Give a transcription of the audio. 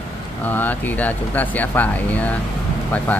Thì là chúng ta sẽ phải.